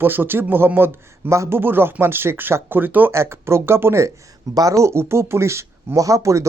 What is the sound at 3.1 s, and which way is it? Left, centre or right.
Speech, right.